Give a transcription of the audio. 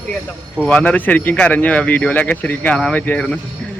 പോവാൻ നേരം ശരിക്കും കരഞ്ഞു. വീഡിയോയിലൊക്കെ ശരിക്കും കാണാൻ പറ്റിയായിരുന്നു.